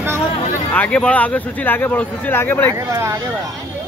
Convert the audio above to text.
आगे बढ़ो, आगे सुशील, आगे बढ़ो सुशील, आगे बढ़ो, आगे बढ़ो, आगे बढ़ो।